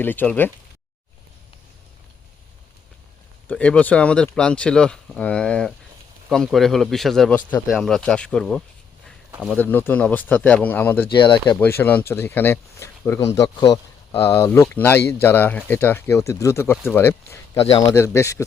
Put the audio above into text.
দিলেই চলবে। তো এবছর আমাদের প্ল্যান ছিল কম করে হলো 20,000 বস্তাতে আমরা চাষ করব। আমাদের নতুন অবস্থাতে এবং আমাদের যে এলাকায় বরিশাল অঞ্চলে এখানে ওরকম দক্ষ লোক নাই যারা এটাকে অতি দ্রুত করতে পারে। কাজে আমাদের বেশ কিছু।